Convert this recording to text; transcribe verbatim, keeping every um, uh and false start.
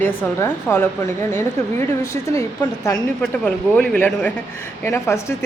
சொல்கிறேன், ஃபாலோ பண்ணுங்க. எனக்கு வீடு விஷயத்தில் இப்போ தண்ணி பட்டு பல கோலி விளையாடுவேன். ஏன்னா ஃபஸ்ட்டு.